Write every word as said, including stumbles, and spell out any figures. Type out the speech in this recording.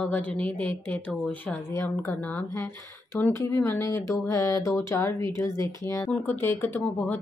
होगा, जो नहीं देखते तो शाजिया उनका नाम है। तो उनकी भी मैंने दो है दो चार वीडियोस देखी हैं, उनको देख कर तो मैं बहुत।